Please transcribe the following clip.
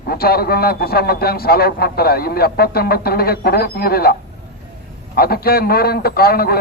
ವಿಚಾರಗಳನ್ನ ದಿವಸ ಮಧ್ಯಾಹ್ನ ಸಾಲ್ವ್ ಔಟ್ ಮಾಡ್ತಾರೆ. ಇಲ್ಲಿ 70-80 ಹಳ್ಳಿಗೆ ಕುಡಿಯೋಕ್ ನೀರಿಲ್ಲ. ಅದಕ್ಕೆ 108 ಕಾರಣಗಳು.